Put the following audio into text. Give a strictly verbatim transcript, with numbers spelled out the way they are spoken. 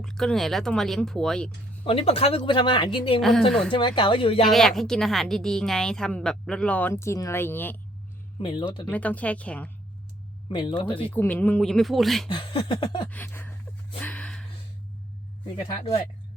ก็เหนื่อยแล้วต้องมาเลี้ยงผัวอีก วันนี้บังคับให้กูไปทำอาหารกินเองบนถนนใช่ไหมกะว่าอยู่ยาว ก็อยากให้กินอาหารดีๆไงทำแบบร้อนๆกินอะไรอย่างเงี้ย เหม็นรถอะดิ ไม่ต้องแช่แข็ง เหม็นรถอะดิ โอ้ยที่กูเหม็นมึงกูยังไม่พูดเลย มีกระทะด้วย